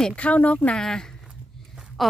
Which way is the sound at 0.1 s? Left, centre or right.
Left.